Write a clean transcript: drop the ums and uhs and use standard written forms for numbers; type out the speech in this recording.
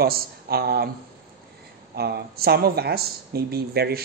Because some of us may be very